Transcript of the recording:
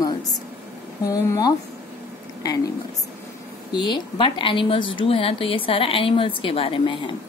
Home of animals. ये what animals do है ना, तो ये सारा एनिमल्स के बारे में है।